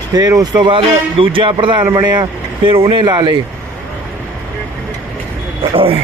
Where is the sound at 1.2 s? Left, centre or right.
Right.